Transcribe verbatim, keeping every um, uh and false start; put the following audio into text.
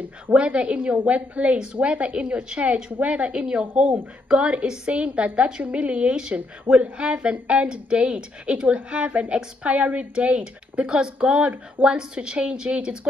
Whether in your workplace, whether in your church, whether in your home, God is saying that that humiliation will have an end date. It will have an expiry date because God wants to change it. It's